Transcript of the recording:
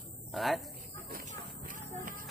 Alright.